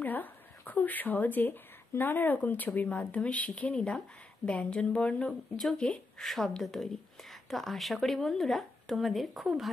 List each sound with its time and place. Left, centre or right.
0.0 s speech: left; by 9.5 s centre